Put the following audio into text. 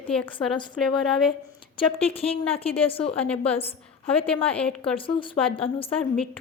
એક સરસ ફ્લેવર આવે. ચપટી હિંગ નાખી દેશું અને બસ હવે તેમાં એડ કરશું સ્વાદ અનુસાર મીઠું.